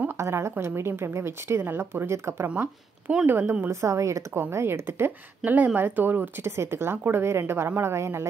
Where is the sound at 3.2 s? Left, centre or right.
Right.